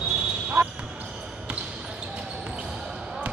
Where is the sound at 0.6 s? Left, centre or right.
Right.